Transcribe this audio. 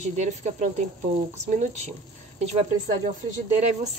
Frigideira fica pronta em poucos minutinhos. A gente vai precisar de uma frigideira, aí você